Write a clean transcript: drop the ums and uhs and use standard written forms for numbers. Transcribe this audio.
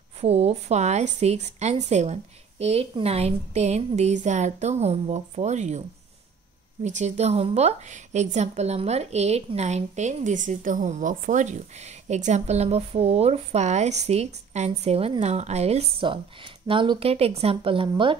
4, 5, 6 and 7. 8, 9, 10. These are the homework for you. Which is the homework? Example number 8, 9, 10. This is the homework for you. Example number 4, 5, 6 and 7. Now I will solve. Now look at example number